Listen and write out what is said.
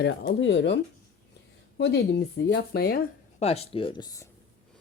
Alıyorum. Modelimizi yapmaya başlıyoruz.